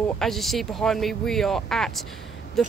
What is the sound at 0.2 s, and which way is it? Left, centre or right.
Speech, centre.